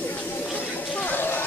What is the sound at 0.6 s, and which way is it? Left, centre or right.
Chatter, left.